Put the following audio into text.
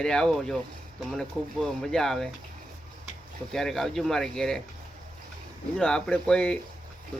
ઘરે આવો જો તો મને ખૂબ મજા આવે. તો ક્યારેક આવજો મારે ઘરે. મિત્રો, આપણે કોઈ.